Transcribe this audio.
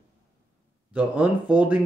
The unfolding